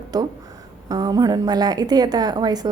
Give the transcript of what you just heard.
शकतो. म्हणून मला इथे आता व्हॉइस.